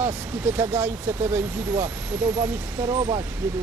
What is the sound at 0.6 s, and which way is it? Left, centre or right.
Speech, right.